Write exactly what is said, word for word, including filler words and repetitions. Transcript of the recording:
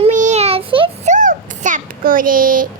ঘুমিয়ে আছে চুপচাপ করে।